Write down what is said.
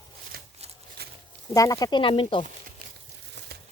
Dan, akyatin namin to.